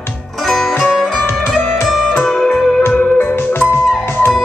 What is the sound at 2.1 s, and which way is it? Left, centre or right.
Music, centre.